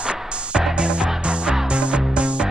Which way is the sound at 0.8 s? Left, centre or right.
Right.